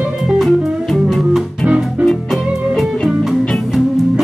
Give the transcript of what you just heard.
(no speech)